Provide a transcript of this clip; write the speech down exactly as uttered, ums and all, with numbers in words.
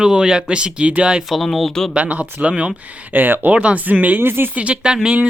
Olalı yaklaşık yedi ay falan oldu. Ben hatırlamıyorum. Ee, oradan sizin mailinizi isteyecekler. Mailinizi